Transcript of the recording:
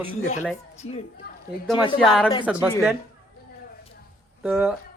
बसून घेतलेला आहे. एकदम अशी आराम के साथ बसल्यान तर.